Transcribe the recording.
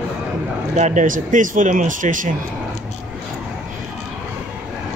That there is a peaceful demonstration.